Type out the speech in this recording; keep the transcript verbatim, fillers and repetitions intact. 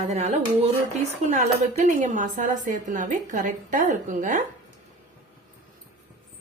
அதனால ஒரு டீஸ்பூன் அளவுக்கு நீங்க மசாலா சேர்த்துனாவே கரெக்டா இருக்குங்க.